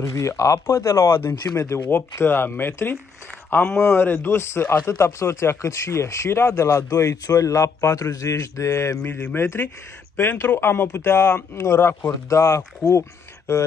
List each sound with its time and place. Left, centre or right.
0.0 s speech: left
1.9 s speech: left
9.0 s speech: left